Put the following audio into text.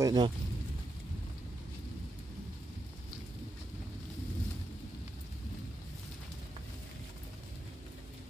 Anai.